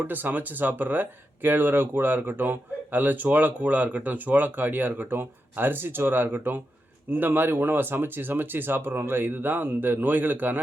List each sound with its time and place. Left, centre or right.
0.0 s speech: right